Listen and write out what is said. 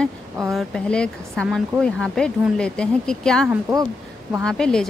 और पहले सामान को यहाँ पे ढूंढ लेते हैं कि क्या हमको वहाँ पे ले।